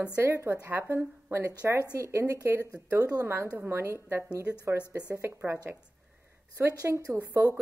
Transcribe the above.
Considered what happened when a charity indicated the total amount of money that needed for a specific project. Switching to a focus.